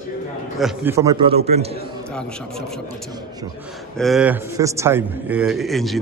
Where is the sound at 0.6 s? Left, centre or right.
Centre.